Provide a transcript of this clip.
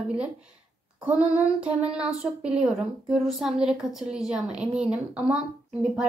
Konunun temelini az çok biliyorum. Görürsem direkt hatırlayacağıma eminim ama bir